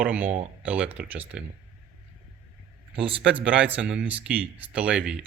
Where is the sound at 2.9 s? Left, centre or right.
Centre.